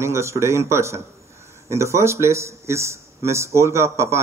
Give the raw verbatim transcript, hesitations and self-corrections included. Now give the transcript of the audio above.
Us today in person. In the first place is Miz Olga Papan.